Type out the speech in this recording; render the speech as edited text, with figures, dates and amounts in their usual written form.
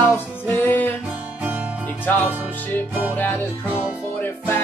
Lost his head. He talked some shit, pulled out his chrome 45.